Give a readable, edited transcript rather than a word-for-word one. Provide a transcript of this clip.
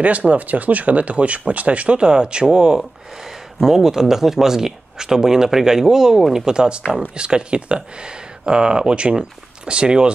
Интересно в тех случаях, когда ты хочешь почитать что-то, от чего могут отдохнуть мозги, чтобы не напрягать голову, не пытаться там искать какие-то очень серьезные.